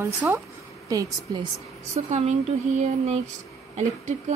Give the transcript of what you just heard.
Also takes place. So coming to here next, electric.